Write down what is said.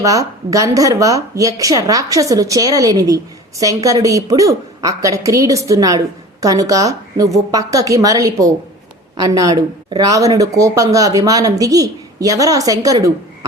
గంధర్వ, యక్ష, రాక్షసులు చేరలేనిది. శంకరుడు ఇప్పుడు అక్కడ క్రీడిస్తున్నాడు. కనుక నువ్వు పక్కకి మరలిపో అన్నాడు. రావణుడు కోపంగా విమానం దిగి, ఎవరా శంకరుడు?